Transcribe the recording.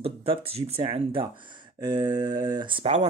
بالضبط جبتها عندها.